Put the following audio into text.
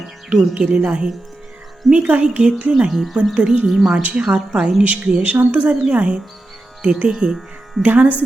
दूर केलेला आहे. मी काही घेतले नाही, पण तरीही माझे हातपाय निष्क्रिय शांत झालेले आहेत. तेथे हे ध्यानस्थिती.